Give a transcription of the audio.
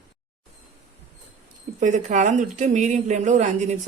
இப்போ இதை கலந்து விட்டுட்டு மீடியம் ஃப்ளேமில் ஒரு 5 நிமிஷம்.